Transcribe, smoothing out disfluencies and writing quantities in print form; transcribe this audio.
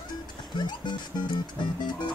ほんま。